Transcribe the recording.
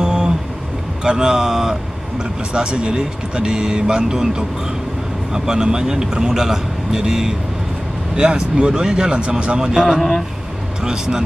Karena berprestasi, jadi kita dibantu untuk apa namanya, dipermudah lah. Jadi ya dua-duanya jalan, sama-sama jalan. Terus nanti.